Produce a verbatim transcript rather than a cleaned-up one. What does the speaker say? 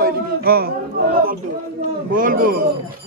Oh. Bol bol.